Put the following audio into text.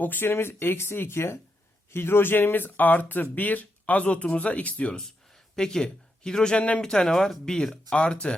Oksijenimiz eksi 2. Hidrojenimiz artı 1. Azotumuza X diyoruz. Peki hidrojenden bir tane var. 1 artı.